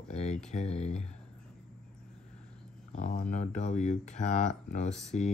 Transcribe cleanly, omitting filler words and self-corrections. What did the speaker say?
A, K. No W, cat, no C.